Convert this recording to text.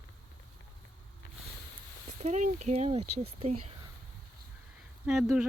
Старенький, але чистий. Я дуже